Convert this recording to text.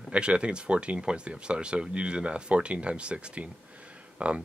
Actually, I think it's 14 points the Upsetter, so you do the math, 14 times 16.